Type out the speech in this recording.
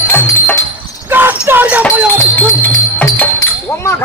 Gandhari அம்மையாருக்கும். Umma.